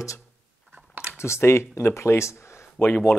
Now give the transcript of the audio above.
To stay in the place where you want.